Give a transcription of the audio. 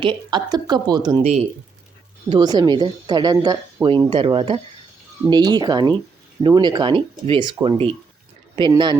అతుక్కపోతుంది. దోశ మీద తడంతా పోయిన తర్వాత నెయ్యి కానీ నూనె కానీ వేసుకోండి. పెన్నాన్ని.